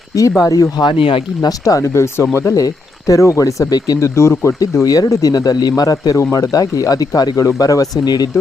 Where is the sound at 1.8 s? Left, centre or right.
Left.